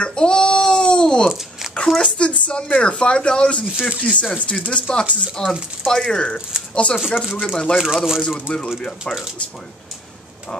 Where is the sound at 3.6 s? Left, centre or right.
Centre.